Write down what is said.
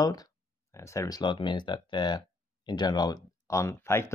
Load. Service load means that in general on